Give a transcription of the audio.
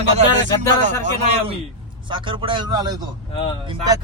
गद्दारासारखे नाही आम्ही. साखरपुड्यावरून आलाय तो. हा.